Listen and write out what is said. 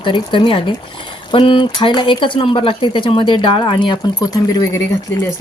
तरी कमी आले, पण खायला एकच नंबर लागते. त्याच्यामध्ये डाळ आणि आपण कोथिंबीर वगैरे घातलेली असते.